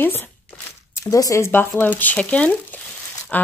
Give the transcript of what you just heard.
This is buffalo chicken.